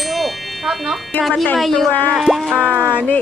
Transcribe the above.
ลูกชอบเนาะ มาแต่งตัว นี่